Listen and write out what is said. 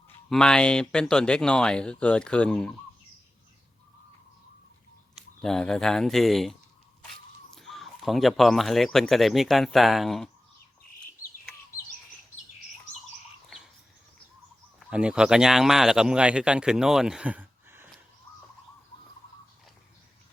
ใหม่เป็นต้นเด็กน้อยคือเกิดขึ้น จากสถานที่ ของเจ้าพ่อมหาเล็กเพิ่นก็ได้มีการสร้าง อันนี้ขอยกระยางมาแล้วก็เมื่อยคือการขึ้นโน่น